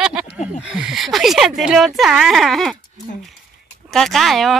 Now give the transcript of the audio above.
Ôi, giờ thì lô cha. Cá cá.